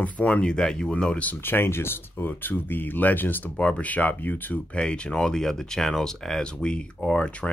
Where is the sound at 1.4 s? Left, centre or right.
Left.